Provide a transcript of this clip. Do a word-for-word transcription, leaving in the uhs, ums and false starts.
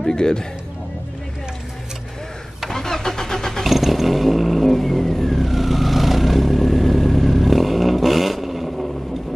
Be good.